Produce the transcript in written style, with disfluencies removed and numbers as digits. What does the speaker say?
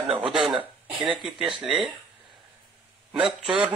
हुँदैन, किनकि त्यसले न चोर्ने।